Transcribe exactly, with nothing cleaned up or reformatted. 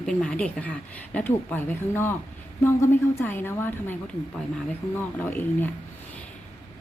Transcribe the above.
เป็นหมาเด็กอะค่ะ แล้วถูกปล่อยไว้ข้างนอกน้องก็ไม่เข้าใจนะว่าทำไมเขาถึงปล่อยหมาไว้ข้างนอกเราเองเนี่ย